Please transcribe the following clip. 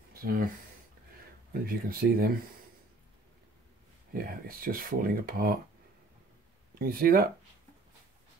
So, I don't know if you can see them. Yeah, it's just falling apart. Can you see that?